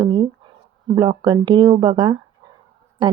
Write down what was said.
तुम्ही blog continue बघा.